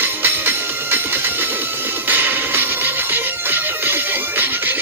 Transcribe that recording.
(no speech)